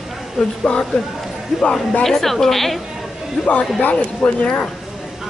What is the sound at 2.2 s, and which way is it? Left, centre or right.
A woman's voice, centre.